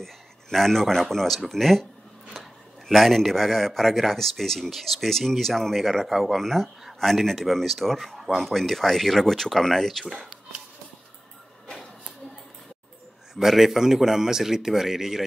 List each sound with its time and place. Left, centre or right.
0.0 s speech: centre
2.9 s speech: centre
11.6 s a sound: centre
13.3 s a man's voice: centre